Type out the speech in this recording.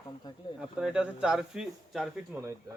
কম থাকলে আপনার এটা আছে 4 ফিট, 4 ফিট মনে হয়।